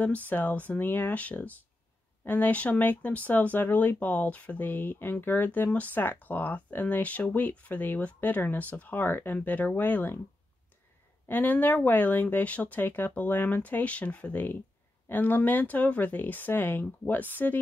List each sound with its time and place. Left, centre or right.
0.0 s speech: left
11.2 s speech: left